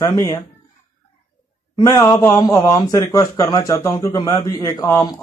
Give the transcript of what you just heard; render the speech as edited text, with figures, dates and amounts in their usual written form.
फहमी है। मैं आप आम आवाम से रिक्वेस्ट करना चाहता हूं, क्योंकि मैं भी एक आम।